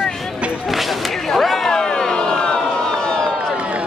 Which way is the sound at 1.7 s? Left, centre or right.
Centre.